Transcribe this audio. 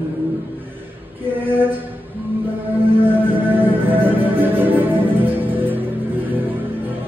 Get burned.